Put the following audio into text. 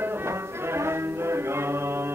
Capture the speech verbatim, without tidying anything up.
Was Ende.